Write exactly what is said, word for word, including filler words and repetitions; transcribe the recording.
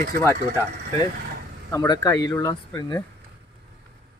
അഴിച്ച് മാറ്റൂട്ടാ. നമ്മുടെ കയ്യിലുള്ള സ്പ്രിങ്.